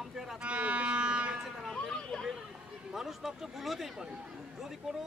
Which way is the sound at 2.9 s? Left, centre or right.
Centre.